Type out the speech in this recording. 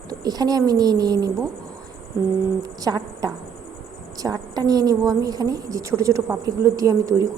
তো এখানে আমি নিয়ে নিয়ে নেব চারটা নিয়ে নেব আমি এখানে, যে ছোটো ছোটো পাপড়িগুলো দিয়ে আমি তৈরি।